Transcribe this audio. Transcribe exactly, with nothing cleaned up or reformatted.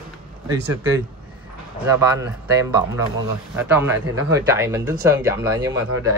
Iseki Japan này, tem bọng rồi mọi người. Ở trong này thì nó hơi trầy, mình tính sơn dặm lại nhưng mà thôi để.